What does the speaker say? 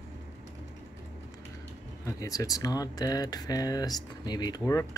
Okay, so it's not that fast. Maybe it worked.